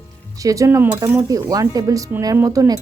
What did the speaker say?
সেজন্য মোটামুটি 1 টেবিল স্পুনের মতন।